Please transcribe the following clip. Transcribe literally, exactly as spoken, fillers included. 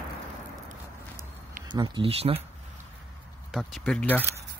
Отлично. Так, теперь для